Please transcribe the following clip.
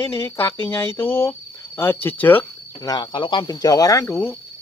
Ini kakinya itu jejek. Nah, kalau kambing Jawa Randu